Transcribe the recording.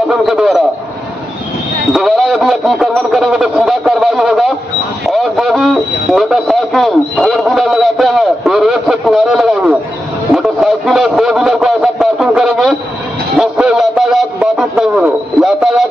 प्रशासन के द्वारा। दोबारा यदि अतिक्रमण करेंगे तो सीधा कार्रवाई होगा। और जो भी motorcycle four wheeler लगाते हैं वो रोड से किनारे लगाएंगे। मोटरसाइकिल और फोर व्हीलर को ऐसा पार्किंग करेंगे जिससे यातायात बाधित नहीं हो। यातायात।